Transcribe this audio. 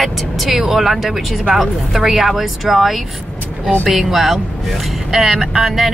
To Orlando, which is about 3 hours drive, all being well. Yeah. And then